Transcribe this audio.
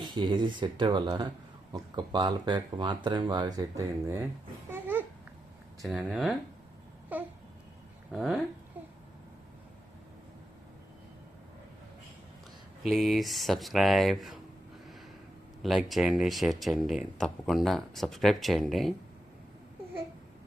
ఏది సెట్ అవ్వాలా, ఒక్క పాల ప్యాక్ మాత్రమే బాగా సెట్ అయింది. చిన్న please subscribe, like చేయండి, షేర్ చేయండి, తప్పకుండా సబ్స్క్రైబ్ చేయండి.